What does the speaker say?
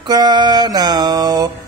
Cry now.